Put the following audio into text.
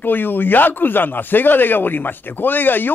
というヤクザなせがれがおりまして、これがよ。